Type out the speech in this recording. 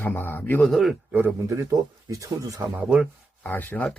삼합 이것을 여러분들이 또 이 천수삼합을 아셔야.